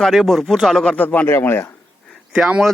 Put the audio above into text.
कार्य भरपूर चालू करतात पांढऱ्या मुळ्या, त्यामुळे.